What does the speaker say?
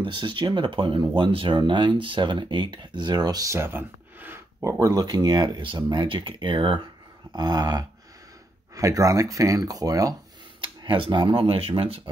This is Jim at appointment 1097807. What we're looking at is a Magic Air hydronic fan coil. Has nominal measurements